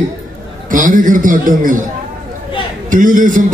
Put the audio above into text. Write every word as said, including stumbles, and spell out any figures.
కార్యకర్త అడ్డం గల తెలుగుదేశం.